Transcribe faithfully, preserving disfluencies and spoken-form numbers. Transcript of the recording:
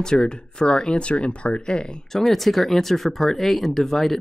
Entered for our answer in part A. So I'm going to take our answer for part A and divide it.